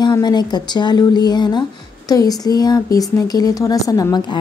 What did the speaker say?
यहाँ मैंने कच्चे आलू लिए हैं ना, तो इसलिए यहाँ पीसने के लिए थोड़ा सा नमक ऐड।